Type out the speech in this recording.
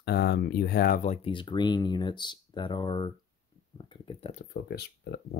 You have like these green units that are, I'm not going to get that to focus, but it won't.